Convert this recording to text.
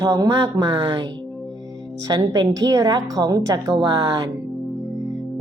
ทองมากมาย ฉันเป็นที่รักของจักรวาล